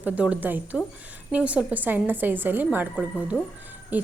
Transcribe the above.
ದೊಡ್ಡದಾಯಿತು, ನೀವು ಸ್ವಲ್ಪ ಸಣ್ಣ ಸೈಜಲ್ಲಿ ಮಾಡ್ಕೊಳ್ಬೋದು. ಈ.